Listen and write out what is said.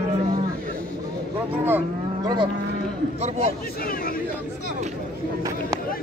ضرب ضربه ضربه ضربه.